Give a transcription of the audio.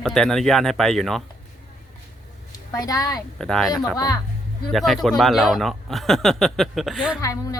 ป้าแตนอนุญาตให้ไปอยู่เนาะ ไปได้ ไปได้นะครับ ก็ยังบอกว่า อยากให้คนบ้านเราเนาะ เยอะถ่ายมุม